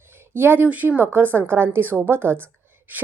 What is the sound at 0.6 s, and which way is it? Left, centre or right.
A woman's voice, right.